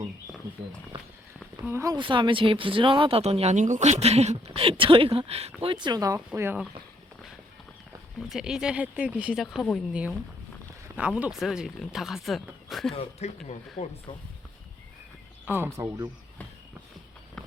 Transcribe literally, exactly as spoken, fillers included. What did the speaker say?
어, 한국 사람이 제일 부지런하다더니 아닌 것 같아요. 저희가 꼴찌로 나왔고요. 이제 이제 해 뜨기 시작하고 있네요. 아무도 없어요, 지금. 다 갔어요. 야, 테이프만 똑바로 됐어. 어. 삼, 사, 오, 육.